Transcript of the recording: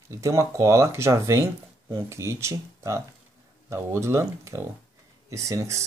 Ele tem uma cola que já vem com o kit, tá? Da Woodland, que é o Essence.